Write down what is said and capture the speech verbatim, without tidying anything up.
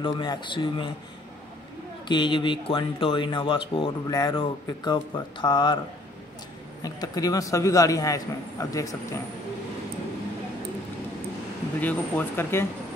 में, एक्सयू में, के U V, Quanto, Innova Sport, Bolero, pickup, Thar, तकरीबन सभी गाड़ियाँ हैं इसमें, आप देख सकते हैं। वीडियो को पोस्ट करके।